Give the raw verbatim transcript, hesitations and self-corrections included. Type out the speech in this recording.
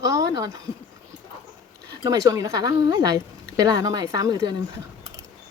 อ่อนอ่อน หน่อไม้ช่วงนี้นะคะหลายหลายไปล่าหน่อไม้สามมือเทื่อหนึง